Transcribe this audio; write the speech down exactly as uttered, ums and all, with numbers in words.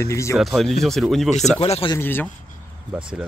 Division. C'est la troisième division, c'est le haut niveau. Et c'est quoi la troisième division? Bah, c'est la